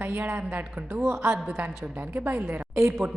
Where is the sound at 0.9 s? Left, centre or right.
Right.